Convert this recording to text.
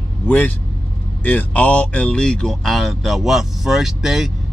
Which is all illegal out of the what first state.